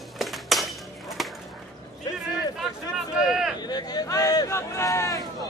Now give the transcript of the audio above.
Mirek, dasz radę! Mirek, jedziesz!